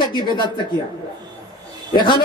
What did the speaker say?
থাকি, বেদাত থাকিয়া। এখানে।